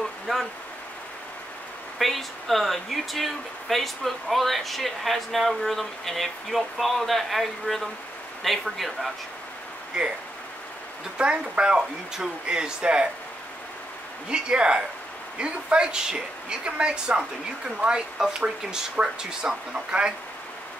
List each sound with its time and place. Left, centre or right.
2.0 s speech: centre
11.1 s speech: centre
14.3 s speech: centre